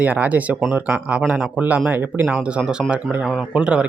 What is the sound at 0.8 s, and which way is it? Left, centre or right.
Speech, right.